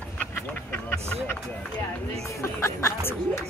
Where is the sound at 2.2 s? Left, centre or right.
Left.